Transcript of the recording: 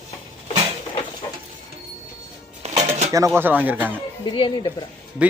எனக்கோசரம் வாங்கியிருக்காங்க. பிரியாணி டபரா.